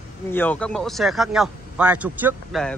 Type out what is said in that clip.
Nhiều các mẫu xe khác nhau, vài chục chiếc để.